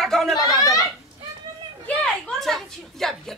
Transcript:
गाँव ने लगा देबा। के गोर लागै छी। या।